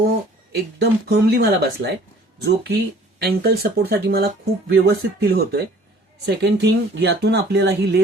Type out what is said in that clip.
एकदम फर्मली मला बसलाय, जो की अँकल सपोर्टसाठी मला खूप व्यवस्थित फील होतोय. सेकंड थिंग, यातून आपल्याला ही लेस.